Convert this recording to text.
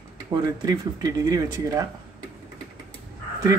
ஒரு 350 டிகிரி வச்சுக்கிறேன். 3.